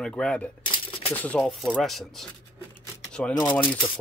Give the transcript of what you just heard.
To grab it. This is all fluorescents. So I know I want to use the